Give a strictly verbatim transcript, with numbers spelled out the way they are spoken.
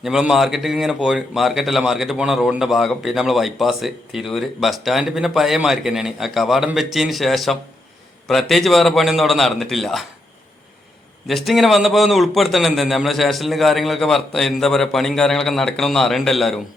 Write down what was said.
നമ്മൾ മാർക്കറ്റിൽ ഇങ്ങനെ പോയി, മാർക്കറ്റല്ല, മാർക്കറ്റ് പോണ റോഡിന്റെ ഭാഗം. പിന്നെ നമ്മൾ bypass, Tirur bus stand, പിന്നെ പഴയ മാർക്ക് തന്നെയാണ്. ആ കവാടം വെച്ചതിന് ശേഷം പ്രത്യേകിച്ച് വേറെ പണിയൊന്നും അവിടെ നടന്നിട്ടില്ല. ജസ്റ്റ് ഇങ്ങനെ വന്നപ്പോൾ ഒന്ന് ഉൾപ്പെടുത്തണം. എന്താ നമ്മളെ സ്റ്റേഷനിലും കാര്യങ്ങളൊക്കെ വർത്ത എന്താ പറയുക, പണിയും കാര്യങ്ങളൊക്കെ നടക്കണമെന്ന് അറിയണ്ട എല്ലാവരും.